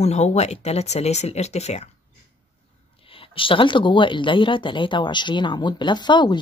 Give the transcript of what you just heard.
هو الثلاث سلاسل ارتفاع. اشتغلت جوه الدايرة 23 عمود بلفة.